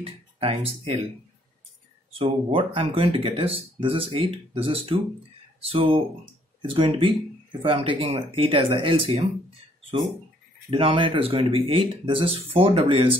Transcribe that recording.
Times L. So what I'm going to get is, this is 8, this is 2. So it's going to be, if I'm taking 8 as the LCM, so denominator is going to be 8. This is 4WL.